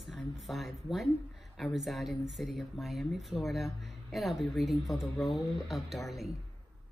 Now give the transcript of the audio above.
I'm 5'1". I reside in the city of Miami, Florida, and I'll be reading for the role of Darlene.